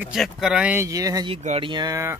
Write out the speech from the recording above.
Check कराएं, ये हैं जी गाड़ियाँ।